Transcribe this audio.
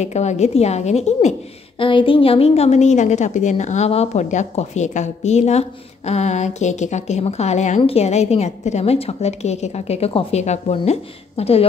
එක වගේ තියාගෙන ඉන්නේ. ඉතින් යමින් ගමනේ ඊළඟට අපි දෙන්න ආවා පොඩ්ඩක් කොෆි එකක් බීලා කේක් එකක් එහෙම කාලා යන් කියලා. ඉතින් ඇත්තටම චොක්ලට් කේක් එකක් එක්ක කොෆි එකක් බොන්න මට.